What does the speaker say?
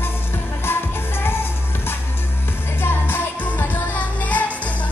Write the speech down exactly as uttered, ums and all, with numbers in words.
Walang effect. Nag-aantay kung ano ng next.